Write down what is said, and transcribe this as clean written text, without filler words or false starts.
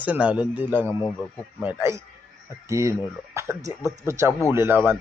Asenayo lento la ngemuva ekhukhumele. Ayi, adinwe lo, bajabule la bantu.